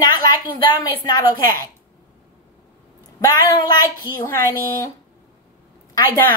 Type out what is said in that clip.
Not liking them is not okay. But I don't like you, honey. I don't.